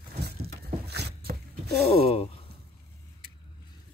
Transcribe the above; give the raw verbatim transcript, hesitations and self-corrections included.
Oh.